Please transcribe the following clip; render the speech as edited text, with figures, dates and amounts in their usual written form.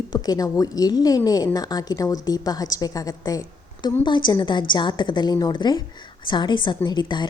ದೀಪಕ್ಕೆ ನಾವು ಎಳ್ಳೆಣ್ಣೆಯನ್ನು ಹಾಕಿ ನಾವು ದೀಪ ಹಚ್ಚಬೇಕಾಗತ್ತೆ. ತುಂಬ ಜನದ ಜಾತಕದಲ್ಲಿ ನೋಡಿದ್ರೆ 7.5 ನಡೀತಾ.